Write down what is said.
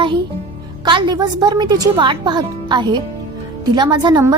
नाही? काल दिवसभर मी तिची वाट पाहत आहे. तिला माझा नंबर.